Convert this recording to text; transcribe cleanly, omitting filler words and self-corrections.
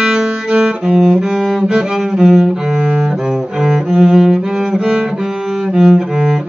(no speech)